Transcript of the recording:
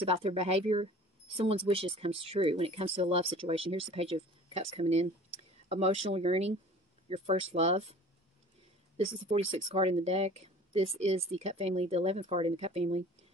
About their behavior, someone's wishes comes true when it comes to a love situation. Here's the Page of Cups coming in. Emotional yearning, your first love. This is the 46th card in the deck. This is the Cup family, the 11th card in the Cup family.